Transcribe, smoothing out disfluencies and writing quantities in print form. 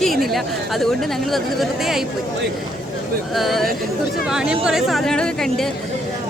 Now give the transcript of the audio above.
ചെയ്യുന്നില്ല. അതുകൊണ്ട് ഞങ്ങൾ വന്നത് വെറുതെ ആയിപ്പോയി. കുറച്ച് വാണിയം കുറേ സാധനങ്ങളൊക്കെ കണ്ട്.